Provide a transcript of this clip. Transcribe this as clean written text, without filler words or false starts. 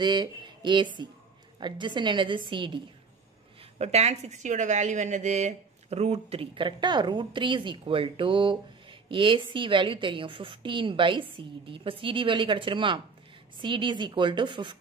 AC. Adjacent என்னது? CD. இப்போ tan 60யோட value என்னது? √3, கரெக்டாக? √3 is equal to AC value தெரியும், 15 by CD. இப்போ CD value கிடச்சிருமா? CD is equal to 15.